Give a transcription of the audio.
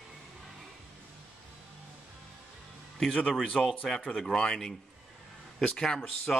These are the results after the grinding. This camera sucks.